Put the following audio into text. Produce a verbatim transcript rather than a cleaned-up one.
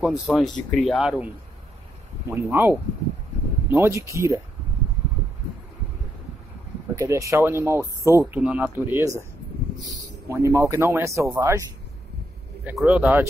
Condições de criar um, um animal, não adquira. Porque deixar o animal solto na natureza, um animal que não é selvagem, é crueldade.